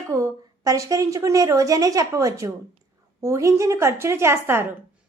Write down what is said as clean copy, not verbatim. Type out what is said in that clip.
పరిష్కరించుకునే రోజనే చెప్పవచ్చు. ఊహించని ఖర్చులు చేస్తారు.